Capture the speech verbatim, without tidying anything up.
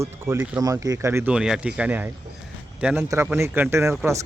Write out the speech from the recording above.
खोली क्रमांक एक आणि दोन या ठिकाणी आहे. त्यानंतर आपण एक कंटेनर क्रॉस.